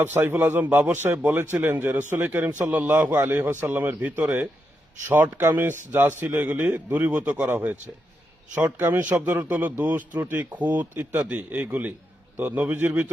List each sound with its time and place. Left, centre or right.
0.0 s a man's voice: right